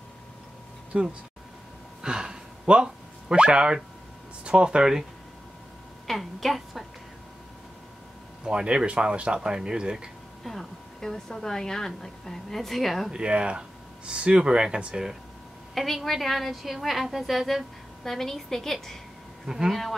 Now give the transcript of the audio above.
Toodles. Well, we're showered. It's 12:30. And guess what? Well, our neighbors finally stopped playing music. Oh, it was still going on like 5 minutes ago. Yeah. Super inconsiderate. I think we're down to 2 more episodes of Lemony Snicket. So we're gonna